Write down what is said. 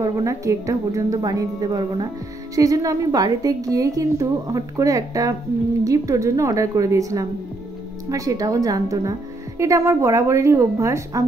পারবো না, কেকটা পর্যন্ত বানিয়ে দিতে পারবো না। সেই জন্য আমি বাড়িতে গিয়েই কিন্তু হট করে একটা গিফট ওর জন্য অর্ডার করে দিয়েছিলাম, আর সেটাও জানতো না। এটা আমার বরাবরেরই অভ্যাস।